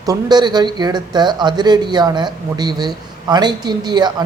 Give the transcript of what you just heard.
தொண்டர்கள் எடுத்த அதிரடியான முடிவு. அனைத்திந்திய.